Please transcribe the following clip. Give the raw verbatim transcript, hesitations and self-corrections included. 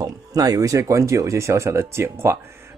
那有一些关节有一些小小的简化。